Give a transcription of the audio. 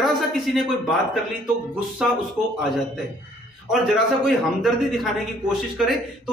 सा किसी ने कोई बात कर ली तो गुस्सा उसको आ जाता है, और जरा सा कोई हमदर्दी दिखाने की कोशिश करे तो।